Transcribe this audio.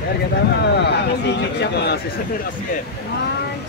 Singit siya pa. Si Sir Asier. 1,